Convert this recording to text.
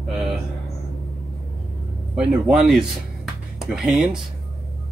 Wait, no, one is your hands.